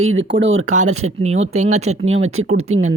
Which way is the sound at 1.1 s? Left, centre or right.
Right.